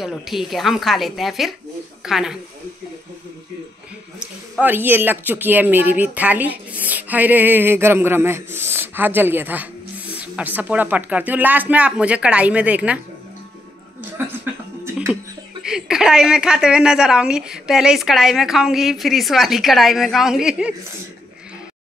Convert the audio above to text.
चलो ठीक है, हम खा लेते हैं फिर खाना। और ये लग चुकी है मेरी भी थाली। हाय रे, गरम गरम है, हाथ जल गया था। और सपोड़ा पट करती हूँ। लास्ट में आप मुझे कढ़ाई में देखना, कढ़ाई में खाते हुए नजर आऊंगी। पहले इस कढ़ाई में खाऊंगी, फिर इस वाली कढ़ाई में खाऊंगी।